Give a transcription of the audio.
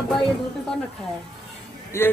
ये धूप में कौन रखा है? ये।